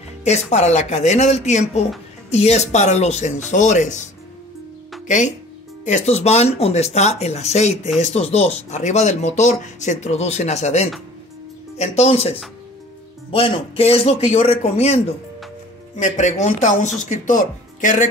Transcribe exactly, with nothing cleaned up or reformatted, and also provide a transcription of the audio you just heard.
Es para la cadena del tiempo y es para los sensores. ¿Ok? Estos van donde está el aceite. Estos dos, arriba del motor, se introducen hacia adentro. Entonces, bueno, ¿qué es lo que yo recomiendo? Me pregunta un suscriptor, ¿qué